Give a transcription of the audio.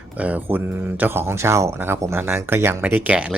คุณเจ้าของห้องเช่านะครับผมอันนั้นก็ยังไม่ได้แกะเลย